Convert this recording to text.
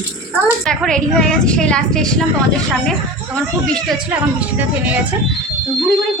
এখন রেডি হয়ে গেছে, সেই লাস্টে এসেছিলাম তোমাদের সামনে, তখন খুব বৃষ্টি হচ্ছিলো, এখন বৃষ্টিটা থেমে গেছে। তো ঘুরি ঘুরি।